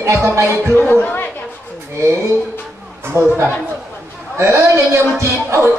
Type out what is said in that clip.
ឯសំដីខ្លួនអេមើលសិនអើញញឹមជីបអូយ។